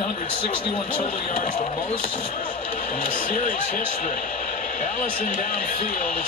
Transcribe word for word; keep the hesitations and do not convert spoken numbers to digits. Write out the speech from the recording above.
hundred sixty-one total yards, the most in the series history. Ellison downfield.